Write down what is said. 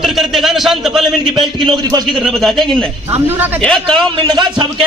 कर देगा ना शांत पहले इनकी बेल्ट की नौकरी खोज के करने बता देंगे इन्हें। ये काम इनका सबके।